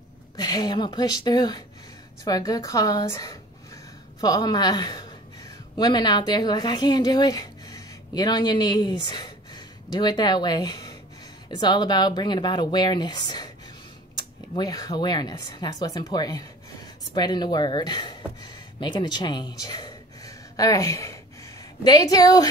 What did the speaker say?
But hey, I'm gonna push through. It's for a good cause. For all my women out there who are like, I can't do it. Get on your knees. Do it that way. It's all about bringing about awareness. Awareness. That's what's important. Spreading the word. Making a change. All right. Day two.